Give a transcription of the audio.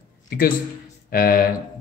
Because